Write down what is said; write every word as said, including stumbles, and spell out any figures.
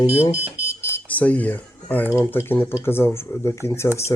Меню все є. А, я вам так і не показав до кінця все.